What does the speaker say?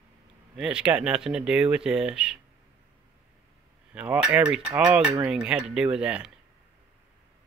It's got nothing to do with this. All the ring had to do with that.